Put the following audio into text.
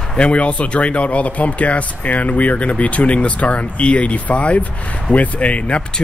And we also drained out all the pump gas, and we are going to be tuning this car on E85 with a Neptune.